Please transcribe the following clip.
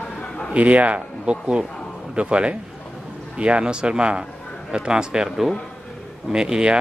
Il y a beaucoup de volets. Il y a non seulement le transfert d'eau, mais il y a